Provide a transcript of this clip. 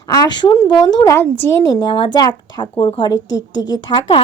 আসুন বন্ধুরা, জেনে নেওয়া যাক ঠাকুর ঘরের টিকটিকি থাকা।